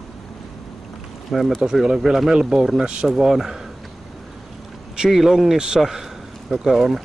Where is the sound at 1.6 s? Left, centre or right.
Centre.